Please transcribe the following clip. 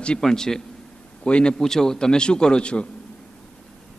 પણ છે. કોઈને પૂછો તમે શું કરો છો?